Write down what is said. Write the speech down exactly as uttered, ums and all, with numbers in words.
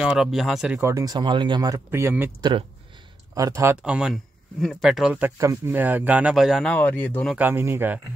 और अब यहाँ से रिकॉर्डिंग संभालेंगे हमारे प्रिय मित्र अर्थात अमन। पेट्रोल तक का गाना बजाना और ये दोनों काम इन्हीं का है।